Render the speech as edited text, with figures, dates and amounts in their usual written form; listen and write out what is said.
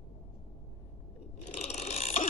(no speech)